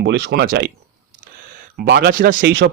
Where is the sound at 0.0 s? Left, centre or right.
Right.